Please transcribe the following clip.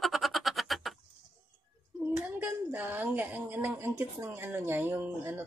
Ang ganda. Ang cute ng ano niya, yung ano.